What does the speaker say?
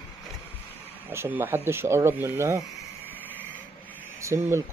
عشان ما حدش يقرب منها. سم.